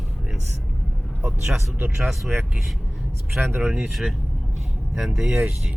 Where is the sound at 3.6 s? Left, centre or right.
Right.